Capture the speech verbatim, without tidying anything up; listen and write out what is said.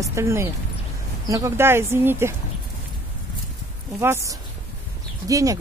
Остальные. Но когда, извините, у вас денег